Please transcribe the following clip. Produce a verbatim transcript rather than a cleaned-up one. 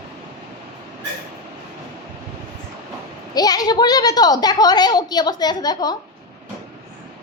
এই আনিশা পড়ে যাবে তো, দেখো রে ও কি অবস্থায় আছে দেখো।